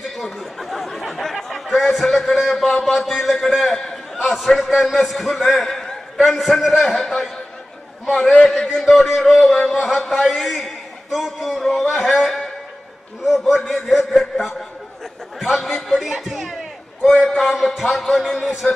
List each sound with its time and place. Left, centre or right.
0.2 s chatter: centre
6.8 s a man's voice: centre
8.5 s a man's voice: centre
9.5 s a man's voice: centre